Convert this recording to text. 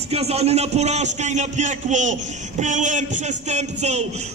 Skazany na porażkę i na piekło. Byłem przestępcą.